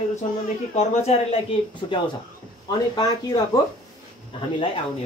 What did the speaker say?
छन् भनेदेखि कर्मचारीलाई केही छुट्याउँछ, अनि बाँकी रहेको हामीलाई आउने।